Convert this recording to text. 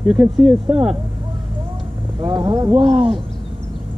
You can see a star. Wow.